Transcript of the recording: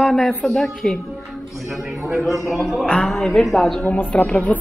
Nessa daqui. Mas já tem corredor pronto lá. Ah, é verdade, eu vou mostrar pra vocês.